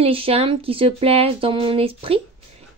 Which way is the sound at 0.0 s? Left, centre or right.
Centre.